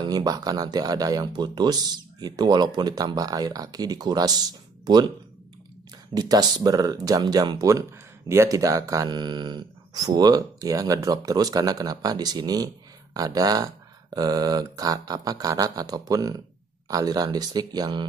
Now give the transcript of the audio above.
Bahkan nanti ada yang putus, itu walaupun ditambah air aki, dikuras pun, dicas berjam-jam pun, dia tidak akan full ya, ngedrop terus. Karena kenapa? Di sini ada karat ataupun aliran listrik yang